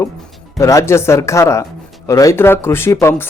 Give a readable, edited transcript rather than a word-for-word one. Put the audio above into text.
ರಾಜ್ಯ ಸರ್ಕಾರ ರೈತರ ಕೃಷಿ ಪಂಪ್.